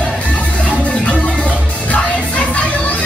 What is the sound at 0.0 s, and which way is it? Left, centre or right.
Music, left.